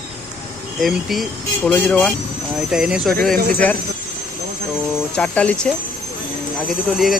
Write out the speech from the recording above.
MT 1601, এটা NS audio amplifier. তো চারটা নিচ্ছে, আগে দুটো নিয়ে গেছে।